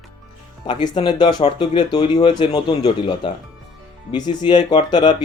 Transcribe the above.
পাকিস্তানের দেওয়া শর্ত ঘিরে তৈরি হয়েছে নতুন জটিলতা। বিসিসিআই কর্তারা।